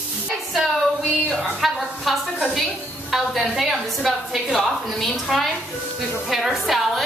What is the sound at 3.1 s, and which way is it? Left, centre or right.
A woman's voice, centre.